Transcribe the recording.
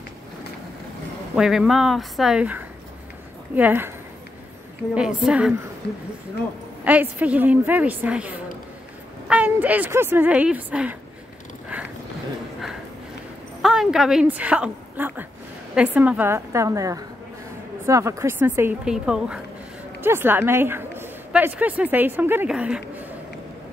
Wearing masks, so yeah, it's feeling very safe. And it's Christmas Eve, so I'm going to, oh, look, there's some other down there, some other Christmas Eve people, just like me. But it's Christmas Eve, so I'm going to go.